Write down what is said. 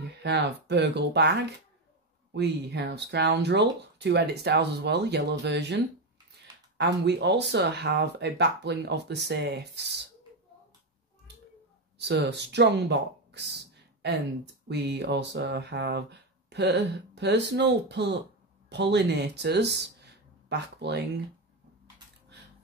We have Burgle Bag. We have Scoundrel, two edit styles as well, yellow version. And we also have a back bling of the safes. So Strongbox. And we also have personal pollinators, back bling.